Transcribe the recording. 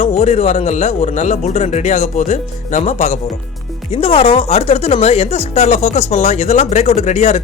ஓரிரு வாரங்களில் ஒரு நல்ல புல் ரன் ரெடி ஆக போகுது, நம்ம பார்க்க போகிறோம். இந்த வாரம் அடுத்தடுத்து நம்ம எந்த செக்டாரில் ஃபோக்கஸ் பண்ணலாம், எதெல்லாம் பிரேக் அவுட்டுக்கு ரெடியாக.